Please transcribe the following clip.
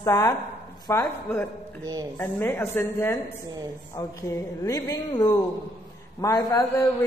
Start five words Yes. and make a sentence. Yes. Okay, living room. My father.